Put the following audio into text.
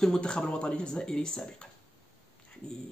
في المنتخب الوطني الجزائري سابقا. يعني.